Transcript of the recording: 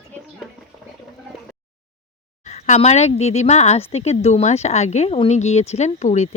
আমার এক দিদিমা আজ থেকে 2 মাস আগে উনি গিয়েছিলেন পুরীতে।